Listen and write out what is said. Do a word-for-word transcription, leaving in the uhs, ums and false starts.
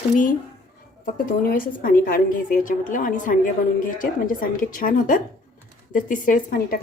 तुम्ही फक्त दोन वेळेसच पाणी काढून घ्यायचं याच्यामधलं आणि सांडगे बनवून घ्यायचे, म्हणजे सांडगे छान होतात. जर तिसऱ्या वेळेस पाणी टाकलं.